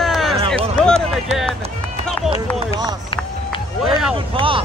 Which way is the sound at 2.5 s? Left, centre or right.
Centre.